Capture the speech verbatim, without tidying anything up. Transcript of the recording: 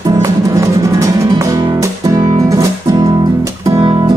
(no speech)